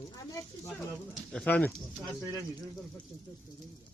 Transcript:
Efendim. Ben söylemeyeceğim.